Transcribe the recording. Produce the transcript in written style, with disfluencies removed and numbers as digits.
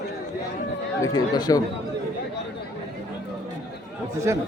দেখি এই পাশেও দেখতেছেন।